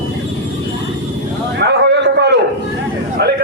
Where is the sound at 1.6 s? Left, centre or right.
Right.